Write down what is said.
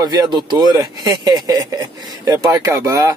Ver a doutora. É pra acabar.